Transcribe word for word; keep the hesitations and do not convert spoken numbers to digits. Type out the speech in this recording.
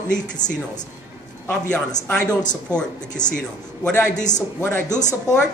Need casinos. I'll be honest, I don't support the casino. What I do, what I do support.